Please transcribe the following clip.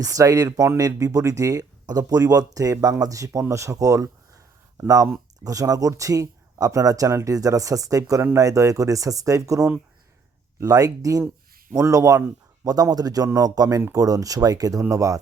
ইসরায়েলের পণ্যের বিপরীতে অথবা পরিবর্তে বাংলাদেশি পণ্য সকল নাম ঘোষণা করছি। আপনারা চ্যানেলটি যারা সাবস্ক্রাইব করেন নাই, দয়া করে সাবস্ক্রাইব করুন, লাইক দিন, মূল্যবান মতামতের জন্য কমেন্ট করুন। সবাইকে ধন্যবাদ।